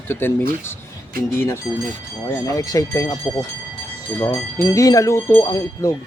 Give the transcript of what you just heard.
To 10 minutes, hindi nasunog. O, ayan, na-excite pa yung apo ko. Diba? Hindi naluto ang itlog.